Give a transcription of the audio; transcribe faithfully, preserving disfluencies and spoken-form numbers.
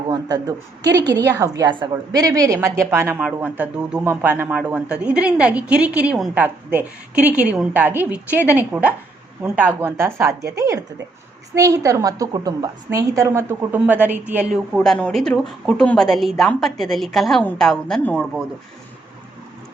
ಆಗುವಂಥದ್ದು, ಕಿರಿಕಿರಿಯ ಹವ್ಯಾಸಗಳು, ಬೇರೆ ಬೇರೆ ಮದ್ಯಪಾನ ಮಾಡುವಂಥದ್ದು, ಧೂಮಪಾನ ಮಾಡುವಂಥದ್ದು, ಇದರಿಂದಾಗಿ ಕಿರಿಕಿರಿ ಉಂಟಾಗ್ತದೆ. ಕಿರಿಕಿರಿ ಉಂಟಾಗಿ ವಿಚ್ಛೇದನೆ ಕೂಡ ಉಂಟಾಗುವಂತಹ ಸಾಧ್ಯತೆ ಇರ್ತದೆ. ಸ್ನೇಹಿತರು ಮತ್ತು ಕುಟುಂಬ. ಸ್ನೇಹಿತರು ಮತ್ತು ಕುಟುಂಬದ ರೀತಿಯಲ್ಲಿಯೂ ಕೂಡ ನೋಡಿದರೂ ಕುಟುಂಬದಲ್ಲಿ, ದಾಂಪತ್ಯದಲ್ಲಿ ಕಲಹ ಉಂಟಾಗುವುದನ್ನು ನೋಡ್ಬೋದು.